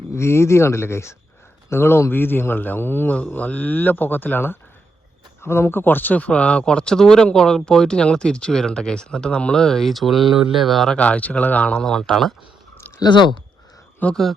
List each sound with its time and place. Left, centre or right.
0.1 s a man's voice: left; by 10.9 s centre
10.9 s speech: centre
11.8 s speech: centre
13.0 s speech: left
14.0 s a man's voice: left